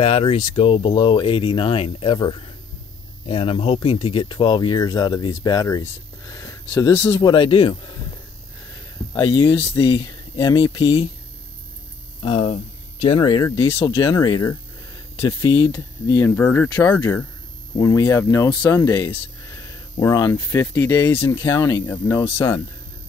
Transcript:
Batteries go below 89 ever, and I'm hoping to get 12 years out of these batteries. So this is what I do. I use the MEP generator, diesel generator, to feed the inverter charger when we have no sun days. We're on 50 days and counting of no sun.